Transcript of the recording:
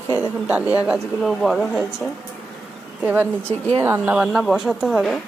দেখুন ডালিয়া গাছগুলোও বড় হয়েছে। তো এবার নিচে গিয়ে রান্না বান্না বসাতে হবে।